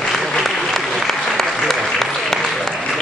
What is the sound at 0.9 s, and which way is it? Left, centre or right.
Applause, centre.